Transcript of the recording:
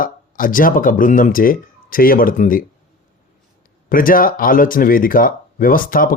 అధ్యాపక బృందంచే చేయబడుతుంది. ప్రజా ఆలోచన వేదిక వ్యవస్థాపక.